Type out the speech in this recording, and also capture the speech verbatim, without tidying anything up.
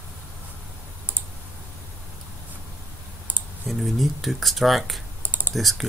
And we need to extract the S Q